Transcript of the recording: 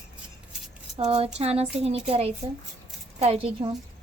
छान असं ह्यानी करायचं काळजी घेऊन.